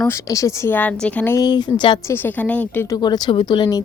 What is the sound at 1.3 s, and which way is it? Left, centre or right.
Speech, left.